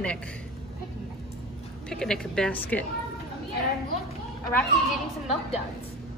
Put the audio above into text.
Picnic basket. And look, a raccoon's eating some milk duds.